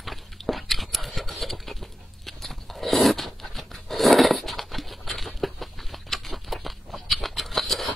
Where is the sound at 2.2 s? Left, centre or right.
Centre.